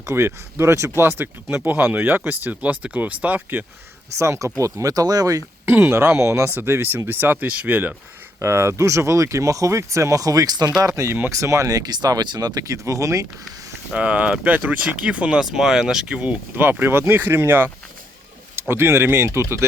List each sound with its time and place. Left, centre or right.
0.0 s speech: right
4.2 s speech: right
5.9 s speech: right
8.4 s speech: right
10.8 s speech: right
13.9 s speech: centre
16.6 s speech: right
18.7 s speech: right